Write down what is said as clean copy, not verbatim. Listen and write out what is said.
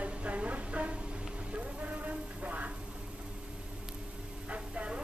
Остановка Суворова 2.